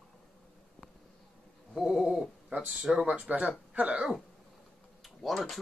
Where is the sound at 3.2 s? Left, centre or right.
Right.